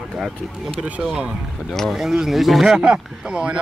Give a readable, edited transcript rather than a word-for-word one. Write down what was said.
Got you. You gonna put a show on. For dog. Ain't losing this year. Come on now.